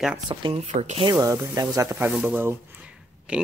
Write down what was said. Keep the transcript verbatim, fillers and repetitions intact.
Got something for Caleb that was at the Five and Below. Can you